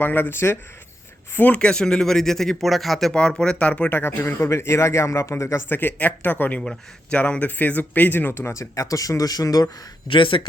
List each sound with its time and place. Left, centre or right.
0.0 s speech: left
1.5 s speech: centre
3.1 s speech: centre
4.0 s speech: left
5.6 s speech: left